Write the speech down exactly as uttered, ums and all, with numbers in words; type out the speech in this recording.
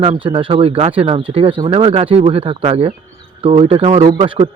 নামছে না, সব ওই গাছে নামছে, ঠিক আছে? মানে আমার গাছেই বসে থাকতো আগে, তো ওইটাকে আমার অভ্যাস করতে।